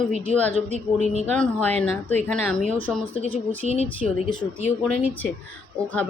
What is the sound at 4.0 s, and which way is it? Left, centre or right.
Speech, centre.